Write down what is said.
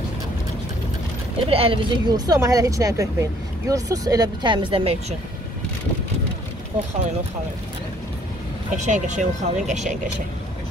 Elə bir əlinizi yuyursunuz, amma hələ heç nə tökməyin. Yuyursunuz elə bir təmizləmək üçün. Oxalayın, oxalayın. Qəşəng-qəşəng oxalayın, qəşəng-qəşəng.